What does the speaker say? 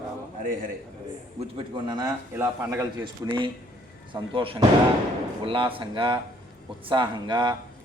హరే హరే. గుర్తుపెట్టుకున్నానా, ఇలా పండగలు చేసుకుని సంతోషంగా, ఉల్లాసంగా, ఉత్సాహంగా.